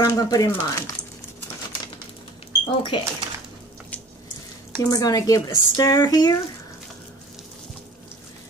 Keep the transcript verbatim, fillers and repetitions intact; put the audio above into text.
I'm gonna put in mine. Okay. Then we're gonna give it a stir here.